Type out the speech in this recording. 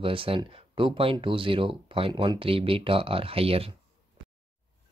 Version 2.20.13 beta or higher.